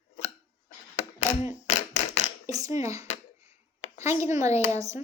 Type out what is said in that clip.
İsmi ne? Hangi numarayı yazdın?